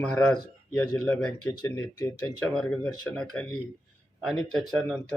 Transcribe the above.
महाराज या जिल्हा बँकेचे नेते, त्यांच्या मार्गदर्शनाखाली आणि त्याच्यानंतर.